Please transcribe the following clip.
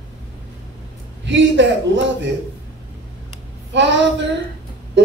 He that loveth father